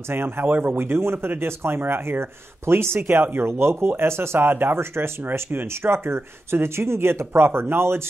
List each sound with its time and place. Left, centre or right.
0.1 s speech: right